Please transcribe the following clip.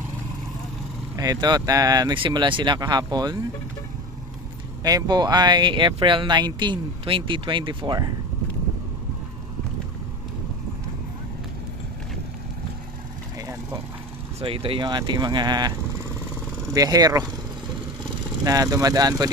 Ito, nagsimula sila kahapon. Ngayon po ay April 19, 2024. Ayan po. So ito yung ating mga biyahero na dumadaan po.